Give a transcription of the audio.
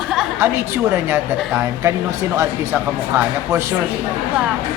Ano itsura niya at that time? Kanino, sino artista ang kamukha niya? For sure. Diba?